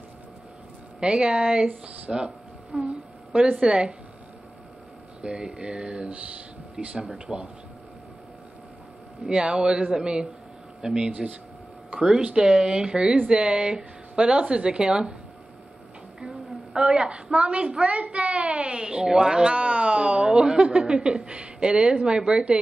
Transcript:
Hey guys. What's up? What is today? Today is December 12th. Yeah, what does it mean? That means it's cruise day. Cruise day. What else is it, Kaylin? Oh yeah, Mommy's birthday. Wow. It is my birthday.